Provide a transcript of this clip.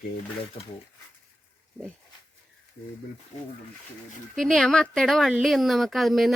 കേബിളൊക്കെ പോകും. കേബിൾ പോകും. പിന്നെ ആ മത്തയുടെ വള്ളി ഒന്നും നമുക്ക് അതുമേ.